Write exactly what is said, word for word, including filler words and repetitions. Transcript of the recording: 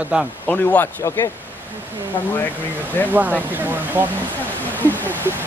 Done. Only watch, okay? I agree with them. Wow. Thank you, more important.